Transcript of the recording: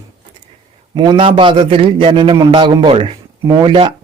മൂന്നാം പാദത്തിൽ ജനനമുണ്ടാകുമ്പോൾ മൂല